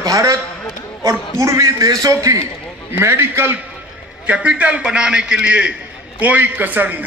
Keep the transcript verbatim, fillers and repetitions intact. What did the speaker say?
भारत और पूर्वी देशों की मेडिकल कैपिटल बनाने के लिए कोई कसर।